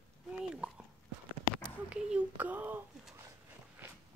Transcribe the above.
There you go. Look at you go.